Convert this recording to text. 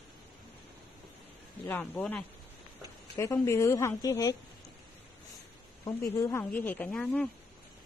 Lõm vô này. Cây không bị hư hỏng chi hết. Không bị hư hỏng gì hết cả nhà nhé.